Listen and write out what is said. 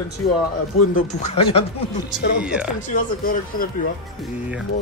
Kręciła płyn do płukania do podkręciła, za korek się napiła.